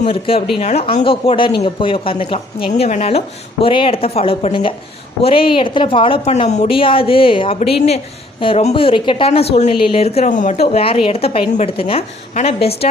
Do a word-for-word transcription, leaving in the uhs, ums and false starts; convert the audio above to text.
இருக்குது அப்படின்னாலும் அங்கே கூட நீங்கள் போய் உக்காந்துக்கலாம். எங்கே வேணாலும் ஒரே இடத்த ஃபாலோ பண்ணுங்கள். ஒரே இடத்துல ஃபாலோ பண்ண முடியாது அப்படின்னு ரொம்ப ஒரு இக்கட்டான சூழ்நிலையில் இருக்கிறவங்க மட்டும் வேறு இடத்த பயன்படுத்துங்க. ஆனால் பெஸ்ட்டாக.